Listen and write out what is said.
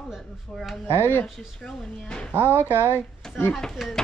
That before on the. Have you? I was just scrolling, yeah. Oh, okay. So I have to.